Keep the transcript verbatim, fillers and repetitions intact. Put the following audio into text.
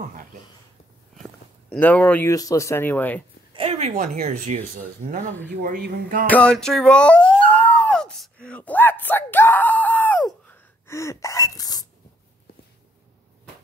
Don't have to. No, we're useless anyway. Everyone here is useless. None of you are even gone. Country roads! Let's go! It's...